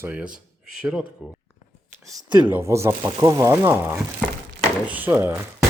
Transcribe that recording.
Co jest w środku. Stylowo zapakowana. Proszę.